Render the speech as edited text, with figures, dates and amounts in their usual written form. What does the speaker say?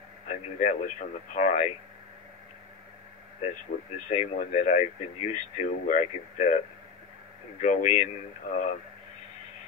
I knew that was from the Pi. That's the same one that I've been used to, where I could go in.